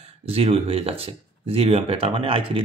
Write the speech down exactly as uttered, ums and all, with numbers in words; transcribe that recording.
জিরোই হয়ে যাচ্ছে, zero ampere. তার মানে I three.